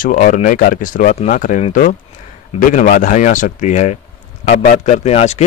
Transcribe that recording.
और नए कार्य की शुरुआत ना करें तो विघ्न बाधाएं आ सकती है। अब बात करते हैं आज के।